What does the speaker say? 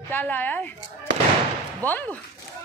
क्या लाया है? बम।